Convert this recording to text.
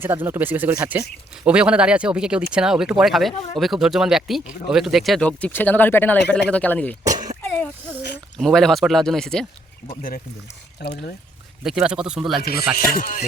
তার জন্য একটু বেশি বেশি করে খাচ্ছে। অভি ওখানে দাঁড়িয়ে আছে, অভিকে কেউ দিচ্ছে না, অভি একটু পরে খাবে। অভি খুব ধৈর্যবান ব্যক্তি, অভি একটু দেখছে, ঢোক চিপছে, যেন কারো পেটে না লাগে, পেটে লাগে তো কেলানি দেবে। মোবাইলে হটস্পট লাগার জন্য এসেছে। দেখতে পাচ্ছ কত সুন্দর লাগছে এগুলো কাটছে।